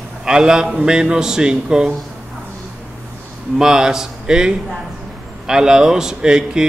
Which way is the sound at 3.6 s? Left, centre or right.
Centre.